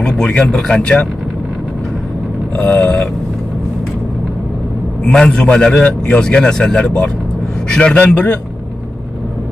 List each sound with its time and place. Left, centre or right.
0.0 s a man's voice: centre
2.5 s a man's voice: left
5.0 s a man's voice: centre